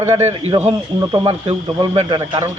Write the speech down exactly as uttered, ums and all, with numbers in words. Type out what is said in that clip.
কুমারঘাটের এরকম উন্নত মান কেউ ডেভেলপমেন্ট হয় না, কারণ।